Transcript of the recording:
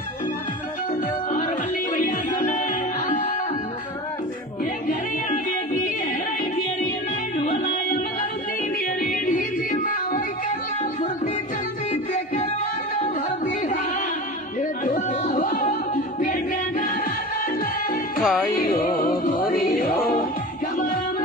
और बल्ली भैया सुनो, ये घरिया बेटी है तेरी ना ढोला यम गलती मेरी ढीजी मावई करला फुर्ती जल्दी ते करवा दो भर्ती। ये ढोला हो बेटा। खाइयो गोरियो।